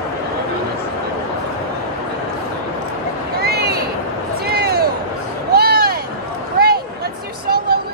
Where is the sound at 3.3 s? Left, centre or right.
Right.